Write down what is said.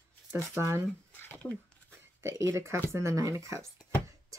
The Sun, the Eight of Cups, and the Nine of Cups.